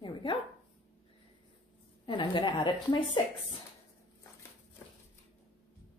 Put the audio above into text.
There we go. And I'm going to add it to my 6.